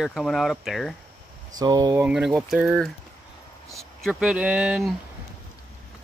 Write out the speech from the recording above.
Coming out up there. So I'm gonna go up there, strip it in.